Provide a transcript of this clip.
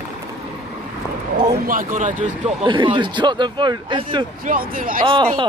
Oh my god, I just dropped my phone. You just dropped the phone. I just dropped it. I still